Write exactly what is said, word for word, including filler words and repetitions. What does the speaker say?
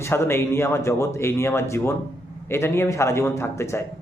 সাধনা, এই নিয়ে আমার জগৎ, এই নিয়ে আমার জীবন, এটা নিয়ে আমি সারা জীবন থাকতে চাই।